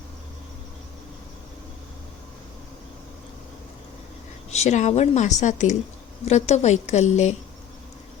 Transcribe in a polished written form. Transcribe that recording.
Shravan मासातील व्रतवैकल्ये.